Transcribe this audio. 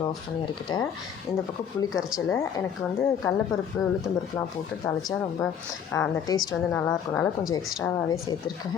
Of பண்ணி இறக்கிட்டேன். இந்த பக்கம் புளி கரைச்சல் எனக்கு வந்து கடலப்பருப்பு உளுத்தம்பருப்புலாம் போட்டு தாளித்தா ரொம்ப அந்த டேஸ்ட் வந்து நல்லாயிருக்கும்னால கொஞ்சம் எக்ஸ்ட்ராவாகவே சேர்த்துருக்கேன்.